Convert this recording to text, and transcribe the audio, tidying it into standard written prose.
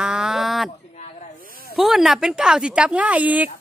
ด พู้นน่ะ เป็นก้าวสิจับงาอีก